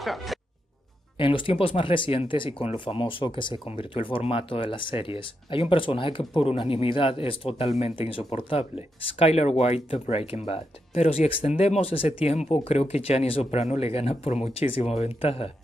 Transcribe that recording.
En los tiempos más recientes y con lo famoso que se convirtió el formato de las series, hay un personaje que por unanimidad es totalmente insoportable, Skyler White de Breaking Bad. Pero si extendemos ese tiempo, creo que Gianni Soprano le gana por muchísima ventaja.